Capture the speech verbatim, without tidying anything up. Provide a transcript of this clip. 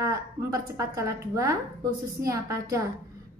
Mempercepat kala dua khususnya pada